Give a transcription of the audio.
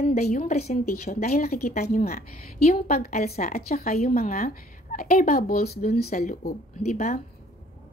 Yung presentation dahil nakikita nyo nga yung pag-alsa at saka yung mga air bubbles dun sa loob, di ba?